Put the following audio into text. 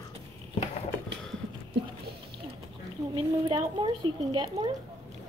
You want me to move it out more so you can get more?